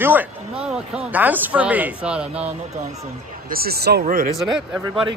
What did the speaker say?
Do it. No, I can't. Dance for me. Silent, no, I'm not dancing. This is so rude, isn't it? Everybody?